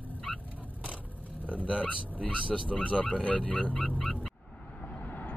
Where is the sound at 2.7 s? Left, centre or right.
Left.